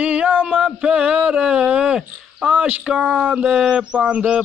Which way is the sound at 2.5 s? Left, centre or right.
Right.